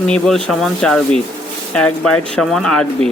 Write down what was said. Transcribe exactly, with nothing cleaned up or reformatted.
Nibble সমান চার bit, এক বাইট সমান আট বিট।